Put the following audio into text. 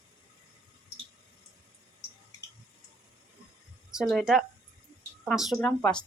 চলো, এটা 500 গ্রাম পাস্তা।